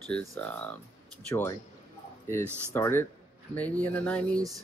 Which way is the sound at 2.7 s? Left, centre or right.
Centre.